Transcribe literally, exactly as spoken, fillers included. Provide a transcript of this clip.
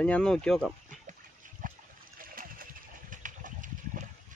ഞാൻ നോക്കി നോക്കാം.